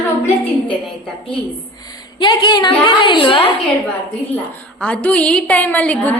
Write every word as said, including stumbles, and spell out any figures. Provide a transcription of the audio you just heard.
ಒಬ್ಳೆ ತಿಂತೇನೆ ಆಯ್ತಾ, ಪ್ಲೀಸ್. ಯಾಕೆ, ನಮ್ಗೆಲ್ಲ ಇಲ್ವಾ? ಕೇಳ್ಬಾರ್ದು, ಇಲ್ಲ. ಅದು ಈ ಟೈಮಲ್ಲಿ.